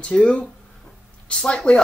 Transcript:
2, slightly